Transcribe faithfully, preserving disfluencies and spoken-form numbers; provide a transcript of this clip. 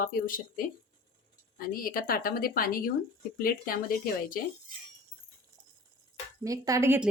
वाफ येऊ शकते. आणि एका ताटामध्ये पाणी घेऊन ती प्लेट त्यामध्ये ठेवायची. मी एक ताट घेतले.